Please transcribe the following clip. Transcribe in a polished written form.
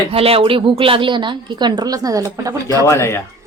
ह्याला एवढी भूक लागली ना की कंट्रोलच नाही झालं, पटापट. जेवायला या.